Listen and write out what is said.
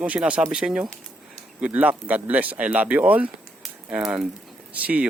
Kong sinasabi sa inyo, good luck, God bless, I love you all, and see you.